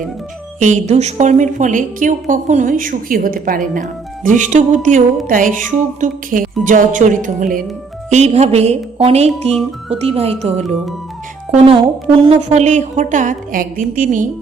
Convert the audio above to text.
এই দুষ্কর্মের ফলে কেউ কখনোই সুখী হতে পারে না। ধৃষ্টবুদ্ধিও তাই সুখ দুঃখে জর্জরিত হলেন। এইভাবে অনেক দিন অতিবাহিত হলো। কোনো পুণ্যফলে হঠাৎ একদিন তিনি